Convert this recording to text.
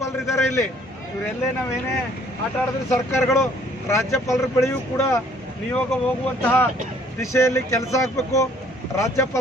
ಇದ್ದಾರೆ ಇಲ್ಲಿ. ಇವರೆಲ್ಲೇ ನಾವೇನೇ ಆಟ ಆಡಿದ್ರೆ ಸರ್ಕಾರಗಳು ರಾಜ್ಯಪಾಲರ ಬಳಿಯೂ ಕೂಡ ನಿಯೋಗ ಹೋಗುವಂತಹ ದಿಶೆಯಲ್ಲಿ ಕೆಲಸ ಆಗಬೇಕು. ರಾಜ್ಯಪಾಲ.